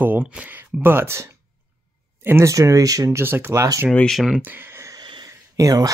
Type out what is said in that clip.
But in this generation, just like the last generation, you know,